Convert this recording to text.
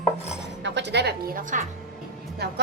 เราก็จะได้แบบนี้แล้วค่ะ เราก็